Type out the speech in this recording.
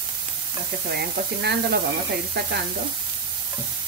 Los que se vayan cocinando los vamos a ir sacando.